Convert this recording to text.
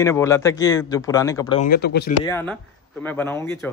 ने बोला था कि जो पुराने कपड़े होंगे तो कुछ ले आना, तो मैं बनाऊंगी।